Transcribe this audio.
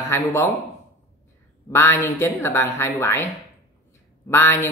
24. 3 nhân 9 là bằng 27. 3 nhân